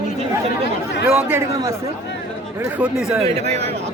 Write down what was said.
এই অব্দি এটা কোনো মারছে, এটা শোধ নিছে।